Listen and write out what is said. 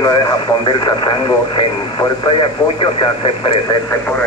9 Japón Delta Tango en Puerto Ayacucho se hace presente por